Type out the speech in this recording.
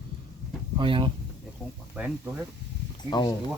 เอายัง เดี๋ยวคงปากแบนตัวเล็ก เอา